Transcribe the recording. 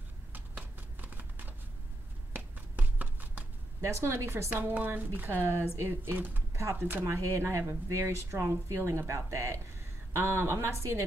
That's going to be for someone because it popped into my head and I have a very strong feeling about that. I'm not seeing that.